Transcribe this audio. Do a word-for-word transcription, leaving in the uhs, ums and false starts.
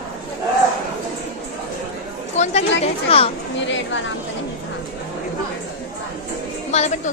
कोणता घेते? हा. मी रेडवाला आमचा नेहमीचा. मला पण तो.